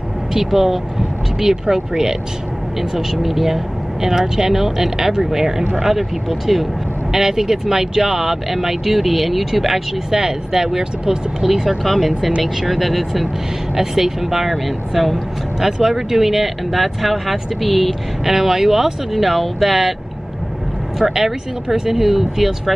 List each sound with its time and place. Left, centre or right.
0.3 s speech: centre
2.9 s speech: centre
7.1 s speech: centre
10.1 s speech: centre
11.8 s speech: centre
18.3 s speech: centre
21.0 s speech: centre